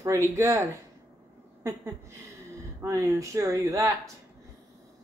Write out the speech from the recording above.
Pretty good. I assure you that.